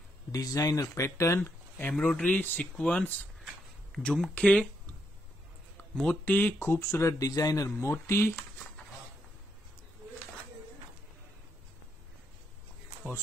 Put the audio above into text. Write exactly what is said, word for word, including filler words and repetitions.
Designer pattern, embroidery, sequence, झुमके, मोती, खूबसूरत डिजाइनर मोती। और।